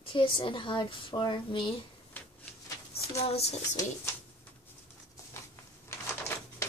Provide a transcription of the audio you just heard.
Kiss and hug for me. So that was so sweet.